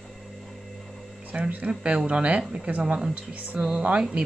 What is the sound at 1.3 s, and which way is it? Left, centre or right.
Speech, right.